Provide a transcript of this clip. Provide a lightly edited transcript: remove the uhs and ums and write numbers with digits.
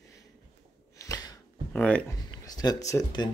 Alright, that's it then.